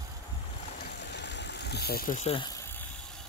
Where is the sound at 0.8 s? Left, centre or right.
Left; by 2.9 s centre.